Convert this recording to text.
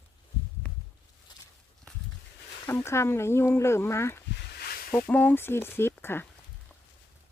ค่ำๆเลยยุงเริ่มมา6:40ค่ะ